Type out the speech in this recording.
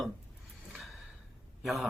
야.